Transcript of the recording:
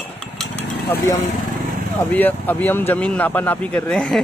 अभी हम ज़मीन नापा नापी कर रहे हैं।